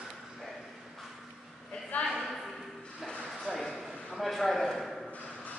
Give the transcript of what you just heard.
Okay. It's not easy. No, it's not easy. I'm gonna try the.